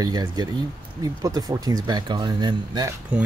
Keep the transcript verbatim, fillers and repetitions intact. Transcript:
You guys get it. You, you put the fourteens back on, and then at that point.